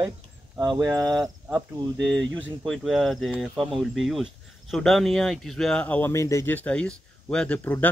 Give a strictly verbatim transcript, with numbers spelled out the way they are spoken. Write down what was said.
Uh, where up to the using point where the farmer will be used. So down here it is where our main digester is, where the production.